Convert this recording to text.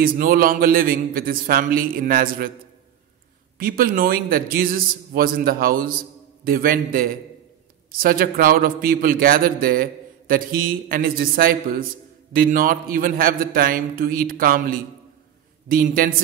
Is no longer living with his family in Nazareth. People knowing that Jesus was in the house, they went there. Such a crowd of people gathered there that he and his disciples did not even have the time to eat calmly. The intensity